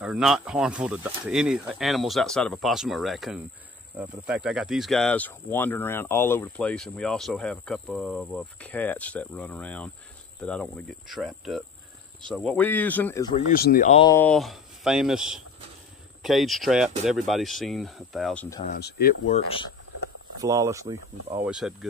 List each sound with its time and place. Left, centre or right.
0.0 s speech: centre
13.5 s speech: left
14.0 s speech: centre
18.7 s speech: left
20.3 s speech: centre